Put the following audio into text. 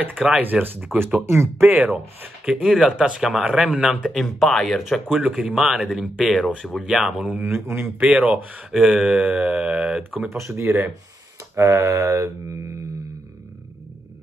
Cruisers di questo impero che in realtà si chiama Remnant Empire, cioè quello che rimane dell'impero, se vogliamo, un impero, come posso dire,